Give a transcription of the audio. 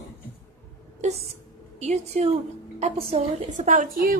This YouTube episode is about you.